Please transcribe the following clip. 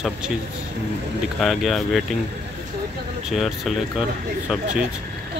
सब चीज़ दिखाया गया है, वेटिंग चेयर से लेकर सब चीज़।